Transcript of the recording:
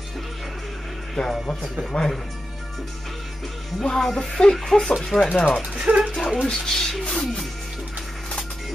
Damn, I tried to get mine. Wow, the fake cross-ups right now. That was cheap.